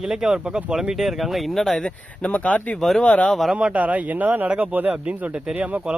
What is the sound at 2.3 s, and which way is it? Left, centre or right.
Speech, left.